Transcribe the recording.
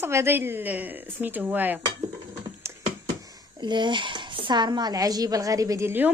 صافي هذا سميتو هوايا الصارمة العجيبة الغريبة ديال اليوم.